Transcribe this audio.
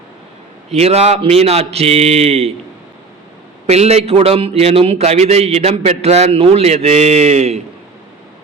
இரா. மீனாட்சி. பிள்ளைக்குடம் எனும் கவிதை இடம்பெற்ற நூல் எது?